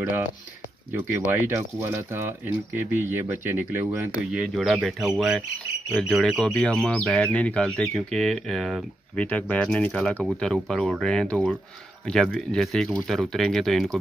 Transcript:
जोड़ा जो कि वाइट आंखों वाला था, इनके भी ये बच्चे निकले हुए हैं। तो ये जोड़ा बैठा हुआ है, तो इस जोड़े को भी हम बाहर नहीं निकालते क्योंकि अभी तक बाहर नहीं निकाला, कबूतर ऊपर उड़ रहे हैं। तो जब जैसे ही कबूतर उतरेंगे तो इनको।